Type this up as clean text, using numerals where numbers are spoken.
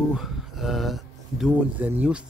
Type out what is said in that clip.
Do the new.